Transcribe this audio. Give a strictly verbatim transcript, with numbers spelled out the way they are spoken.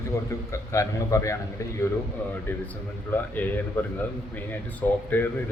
കുറച്ച് കാര്യങ്ങൾ പറയുകയാണെങ്കിൽ, ഈ ഒരു ഡിവിഷനുള്ള എ എന്ന് പറയുന്നത് മെയിനായിട്ട് സോഫ്റ്റ്വെയർ.